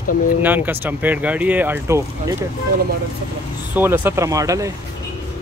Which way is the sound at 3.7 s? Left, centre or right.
Centre.